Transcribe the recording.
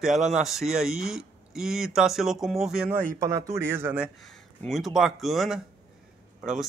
Até ela nascer aí e tá se locomovendo aí pra natureza, né? Muito bacana. Para você.